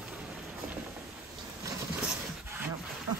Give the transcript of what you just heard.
Yep.